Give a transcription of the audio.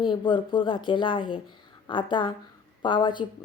मी भरपूर घातलेला आहे. आता पावाची.